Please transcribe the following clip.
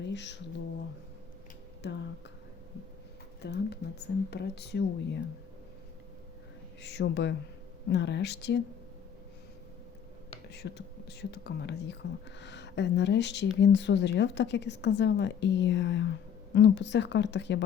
Прийшло. Так, Трамп над цим працює, щоб нарешті. Що то камера з'їхала? Нарешті він созрів, так як я сказала, і ну, по цих картах я